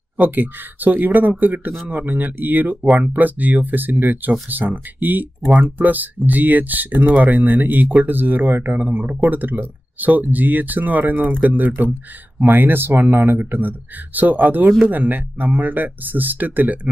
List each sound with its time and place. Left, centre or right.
0.3 s speech: right
8.7 s speech: right